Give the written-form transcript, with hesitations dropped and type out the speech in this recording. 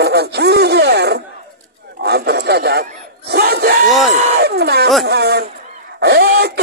Melakukan Junior. Hampir saja. Saja. Namun.